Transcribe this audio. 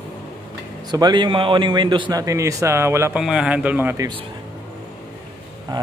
So bali yung mga awning windows natin is wala pang mga handle mga tips.